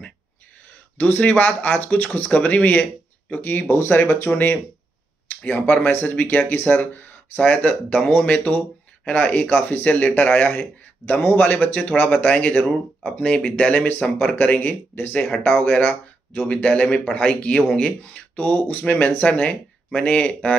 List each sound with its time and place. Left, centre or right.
0.9 s speech: left
3.6 s speech: left
5.4 s speech: left
9.0 s speech: left
15.7 s speech: left
18.4 s speech: left